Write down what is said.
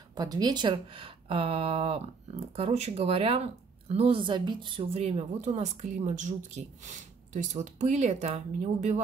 Под вечер, короче говоря, нос забит все время. Вот у нас климат жуткий. То есть вот пыль эта меня убивает.